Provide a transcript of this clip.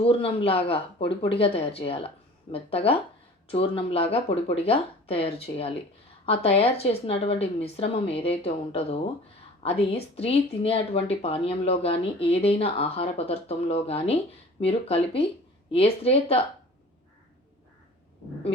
చూర్ణంలాగా పొడి పొడిగా తయారు చేయాలి. మెత్తగా చూర్ణంలాగా పొడి పొడిగా తయారు చేయాలి. ఆ తయారు చేసినటువంటి మిశ్రమం ఏదైతే ఉంటుందో అది స్త్రీ తినేటువంటి పానీయంలో కానీ ఏదైనా ఆహార పదార్థంలో కానీ మీరు కలిపి ఏ స్త్రీ.